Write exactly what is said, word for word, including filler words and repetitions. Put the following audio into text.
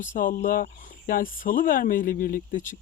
Duygusallığa, yani salıvermeyle birlikte çık.